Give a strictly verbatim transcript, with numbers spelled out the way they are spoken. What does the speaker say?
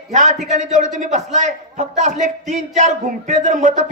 ह्या ठिकाणी जेवढे तुम्ही बसलाय, फक्त असले एक तीन चार घुमटे जर मत.